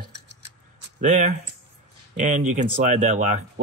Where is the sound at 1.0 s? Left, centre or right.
Right.